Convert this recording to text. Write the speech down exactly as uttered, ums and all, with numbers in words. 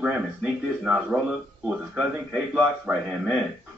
And sneak this Nasrallah, who was his cousin K Flock's right-hand man.